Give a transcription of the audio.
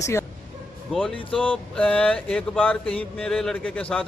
गोली तो एक बार कहीं मेरे लड़के के साथ।